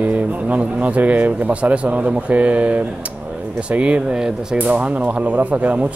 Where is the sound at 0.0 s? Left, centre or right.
Right.